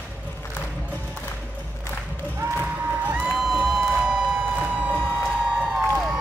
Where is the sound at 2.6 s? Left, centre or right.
Centre.